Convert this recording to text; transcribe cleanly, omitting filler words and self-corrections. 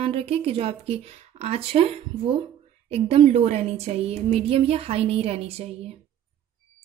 ध्यान रखें कि जो आपकी आँच है वो एकदम लो रहनी चाहिए, मीडियम या हाई नहीं रहनी चाहिए।